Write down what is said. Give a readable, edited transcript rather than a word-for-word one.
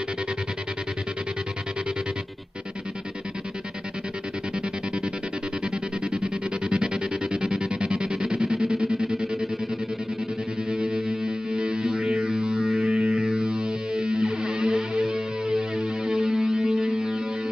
(no speech)